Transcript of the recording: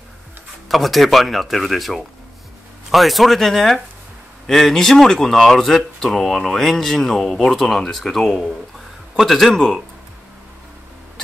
多分テーパーになってるでしょう。はい、それでね、西森君の RZ のエンジンのボルトなんですけど、こうやって全部。